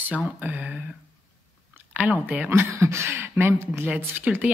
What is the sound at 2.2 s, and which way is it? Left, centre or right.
Speech, right.